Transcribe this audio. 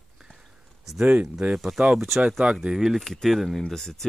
Zdaj, da je pa ta običaj tak, da je veliki teden in da se cel